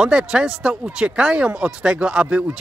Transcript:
One często uciekają od tego, aby